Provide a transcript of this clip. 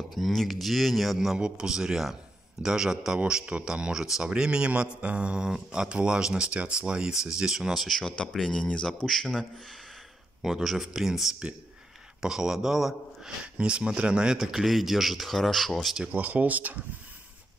Нигде ни одного пузыря. Даже от того, что там может со временем от влажности отслоиться. Здесь у нас еще отопление не запущено. Вот уже в принципе похолодало. Несмотря на это, клей держит хорошо стеклохолст.